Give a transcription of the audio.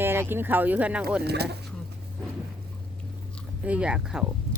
แล้วกินข้าวอยู่เฮือนนางอ้นนะ เลยอยากข้าว